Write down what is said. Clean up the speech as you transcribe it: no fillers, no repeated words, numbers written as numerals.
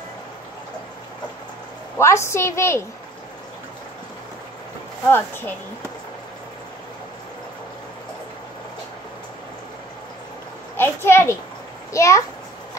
Watch TV. Oh, kitty. Hey, kitty. Yeah?